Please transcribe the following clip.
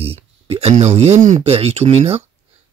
بأنه ينبعث منها.